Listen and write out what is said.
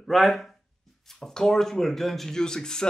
Right? Of course, we're going to use Excel.